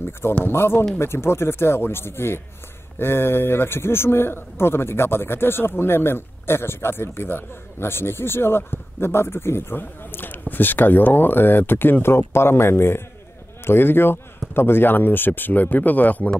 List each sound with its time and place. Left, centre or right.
0.5 s a man's voice: left